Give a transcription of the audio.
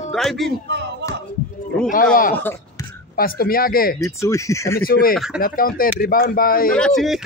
Driving. Rukawa. Pass to Miyage. Mitsui. Mitsui. Not counted. Rebound by